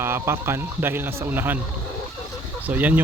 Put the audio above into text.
Pakan dahil nasa unahan. So yan yung